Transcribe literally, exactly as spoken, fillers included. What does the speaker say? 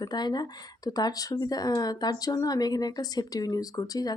তাই না? তো তার সুবিধা, তার জন্য আমি এখানে একটা safety pin use করছি।